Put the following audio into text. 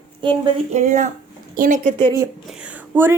என்பது எல்லாம் எனக்கு தெரியும். ஒரு